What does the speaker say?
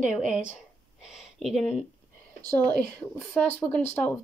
Do is you're gonna, so if first we're gonna start with.